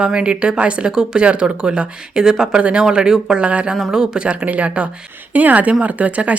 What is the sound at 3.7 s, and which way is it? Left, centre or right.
Speech, centre.